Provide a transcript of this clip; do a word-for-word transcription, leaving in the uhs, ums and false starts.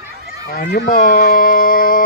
On your mark.